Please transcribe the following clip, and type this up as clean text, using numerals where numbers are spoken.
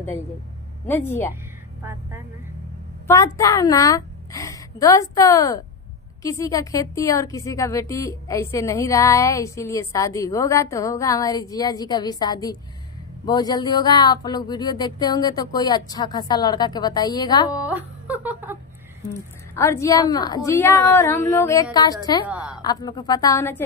बदल जाए न जिया? पता ना। पता ना। दोस्तों, किसी का खेती और किसी का बेटी ऐसे नहीं रहा है, इसीलिए शादी होगा तो होगा। हमारी जिया जी का भी शादी बहुत जल्दी होगा। आप लोग वीडियो देखते होंगे तो कोई अच्छा खासा लड़का के बताइएगा। और जिया और हम लोग एक कास्ट हैं, आप लोग को पता होना चाहिए।